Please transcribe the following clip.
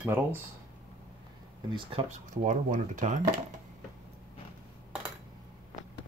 Metals in these cups with water one at a time.